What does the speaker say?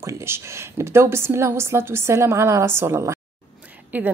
كلش. نبداو بسم الله والصلاة والسلام على رسول الله. إذا.